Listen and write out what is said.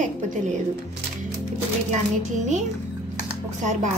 లేకపోతే లేదు. ఇప్పుడు వీటిలన్నిటిని ఒకసారి బాగా.